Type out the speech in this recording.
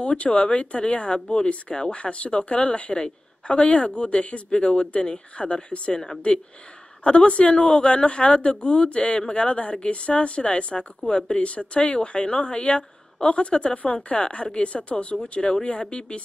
U jawaabay taliyaha booliska. Waxaa sidoo kale la xiray xogayaha guud ee xisbiga Wadani, Khadar Xuseen Cabdi. Haddaba si aynu u ogaano xaalada guud ee magaalada Hargeysa sida ay saaka ku waaberiisatay, waxaa inoo haya oo khadka telefoonka Hargeysa toos ugu jira wariyaha BBC.